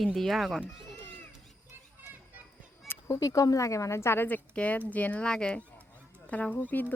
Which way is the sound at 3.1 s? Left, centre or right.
Left.